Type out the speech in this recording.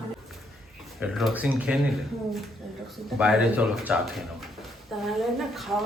এলট্রক্সিন খেয়ে নিলে? বাইরে চলো, চা খেয়ে নেবো। তাহলে না খাওয়া।